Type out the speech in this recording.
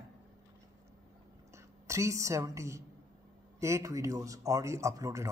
378 videos already uploaded.